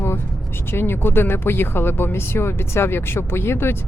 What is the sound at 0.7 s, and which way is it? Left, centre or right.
Speech, left.